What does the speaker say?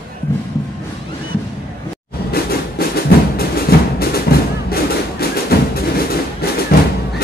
(no speech)